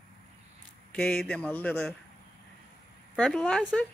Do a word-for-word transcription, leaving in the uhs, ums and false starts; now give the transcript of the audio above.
Gave them a little fertilizer.